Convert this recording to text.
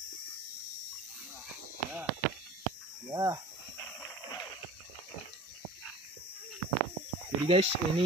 Ya. Jadi guys, ini.